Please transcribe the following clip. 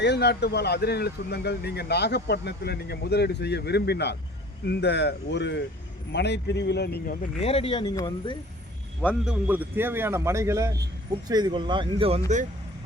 அயல்நாட்டு வாழ் அதிரைநில சொந்தங்கள், நீங்கள் நாகப்பட்டினத்தில் நீங்கள் முதலீடு செய்ய விரும்பினால் இந்த ஒரு மனை பிரிவில் நீங்கள் வந்து நேரடியாக நீங்கள் வந்து உங்களுக்கு தேவையான மனைகளை புக் செய்து கொள்ளலாம். இங்கே வந்து